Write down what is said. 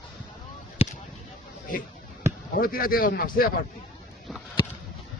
Ahora tírate dos más, aparte.